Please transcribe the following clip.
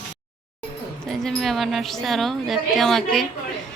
তো এই যে মেহমান আসছে আরও দেখতে আমাকে।